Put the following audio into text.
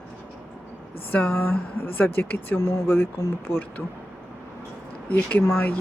Завдяки цьому великому порту, який має.